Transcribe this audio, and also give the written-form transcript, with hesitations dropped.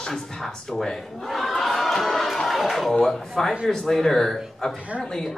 She's passed away. So 5 years later, apparently,